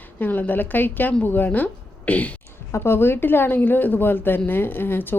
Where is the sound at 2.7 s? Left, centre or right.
Left.